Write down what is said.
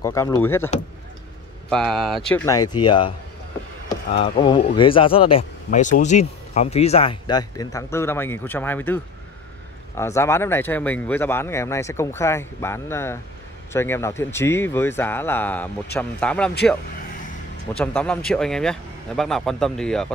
Có cam lùi hết rồi. Và chiếc này thì có một bộ ghế da rất là đẹp, máy số zin, khám phí dài, đây đến tháng 4 năm 2024. Giá bán em này cho em mình với giá bán ngày hôm nay sẽ công khai bán cho anh em nào thiện chí với giá là 185 triệu. 185 triệu anh em nhé. Nếu bác nào quan tâm thì có.